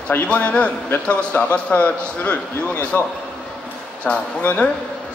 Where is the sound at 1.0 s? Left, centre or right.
Left.